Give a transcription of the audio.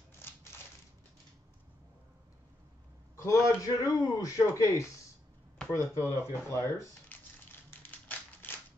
Claude Giroux showcase for the Philadelphia Flyers.